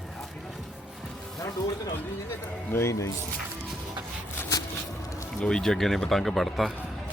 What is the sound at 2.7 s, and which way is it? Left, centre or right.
Speech, left.